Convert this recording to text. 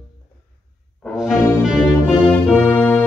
(no speech)